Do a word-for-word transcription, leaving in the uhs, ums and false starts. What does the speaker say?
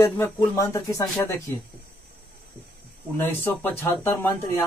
में कुल मंत्र की संख्या देखिए उन्नीस सौ पचहत्तर मंत्र। यहाँ।